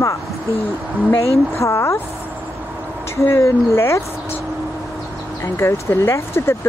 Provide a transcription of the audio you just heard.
Up the main path, turn left and go to the left of the